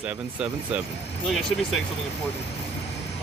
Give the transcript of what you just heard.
777. Look, I should be saying something important.